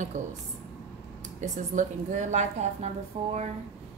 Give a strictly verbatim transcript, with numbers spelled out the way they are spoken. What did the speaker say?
This is looking good, life path number four.